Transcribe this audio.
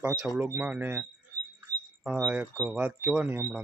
પાછા વ્લોગમાં. અને આ એક વાત કહેવાની હમણાં.